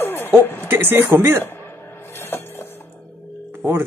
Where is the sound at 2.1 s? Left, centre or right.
Left.